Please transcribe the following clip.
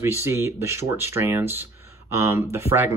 We see the short strands, the fragments.